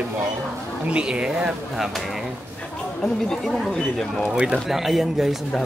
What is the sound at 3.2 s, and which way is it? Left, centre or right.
Speech, centre.